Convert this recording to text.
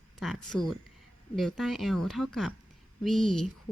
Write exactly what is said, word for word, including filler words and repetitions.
จากสูตร delta L เท่ากับ V.